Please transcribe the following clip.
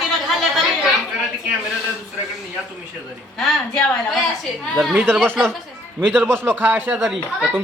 खाल्ल्या तरी. काम करा, ते कॅमेरा दुसऱ्याकडे या तुम्ही शेजारी. हा, जेवायला बसा. जर मी जर बसलो खा शेजारी तर.